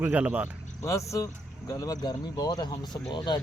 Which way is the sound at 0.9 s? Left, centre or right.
Left.